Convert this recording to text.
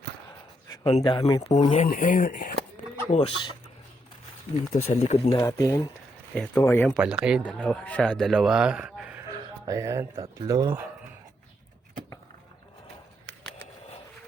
So, ang dami po niyan. Ayun. Tapos, dito sa likod natin, eto, ayan, palaki. Dalawa siya, dalawa. Ayan, tatlo.